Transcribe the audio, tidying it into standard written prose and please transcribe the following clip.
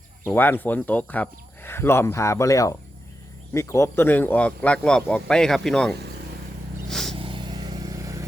เมื่อวานฝนตกครับล้อมผาบ่แล้ว มีกบตัวหนึ่งออกลักลอบออกไปครับพี่น้อง